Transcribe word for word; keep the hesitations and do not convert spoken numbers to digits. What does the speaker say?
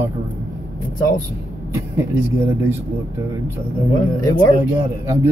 Locker room. That's awesome. He's got a decent look to him, so there you go. Well, it worked. That's how I got it. I'm just.